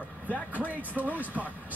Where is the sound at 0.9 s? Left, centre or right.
Right.